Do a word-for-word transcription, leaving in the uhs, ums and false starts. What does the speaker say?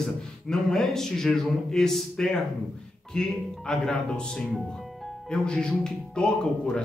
Não é este jejum externo que agrada ao Senhor. É o jejum que toca o coração.